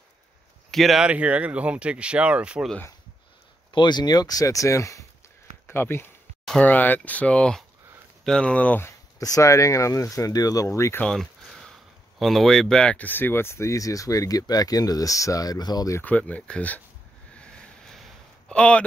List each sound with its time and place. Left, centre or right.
0.7 s speech: centre
1.0 s speech: centre
3.8 s speech: left
5.7 s speech: left
9.2 s speech: left
11.1 s a sound: centre
12.2 s speech: centre; by 15.9 s left
16.0 s speech: left
17.4 s vehicle: centre
18.5 s speech: centre